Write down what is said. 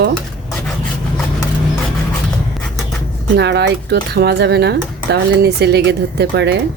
নাড়া একটু থামা যাবে না, তাহলে নিচে লেগে ধরতে পারে।